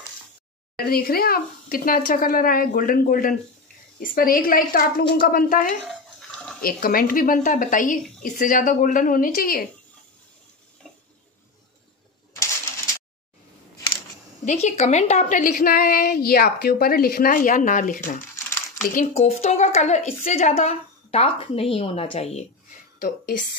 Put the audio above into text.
देख रहे हैं आप कितना अच्छा कलर आया है, गोल्डन गोल्डन। इस पर एक लाइक तो आप लोगों का बनता है, एक कमेंट भी बनता है। बताइए इससे ज़्यादा गोल्डन होने चाहिए? देखिए कमेंट आपने लिखना है, ये आपके ऊपर है लिखना या ना लिखना, लेकिन कोफ्तों का कलर इससे ज़्यादा डार्क नहीं होना चाहिए। तो इस।